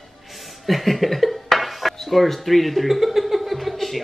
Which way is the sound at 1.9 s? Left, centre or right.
Centre.